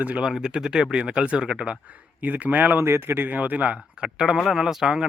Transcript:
தெரிஞ்சுக்கலாம் பாருங்க, திட்டு திட்டு எப்படி அந்த கல் சுவர் கட்டடம் இதுக்கு மேலே வந்து ஏற்றி கட்டியிருக்காங்க பார்த்தீங்களா. கட்டடமெல்லாம் நல்லா ஸ்ட்ராங்காக.